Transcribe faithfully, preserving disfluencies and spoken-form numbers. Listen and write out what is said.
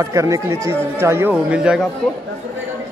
करने के लिए चीज़ चाहिए वो मिल जाएगा आपको।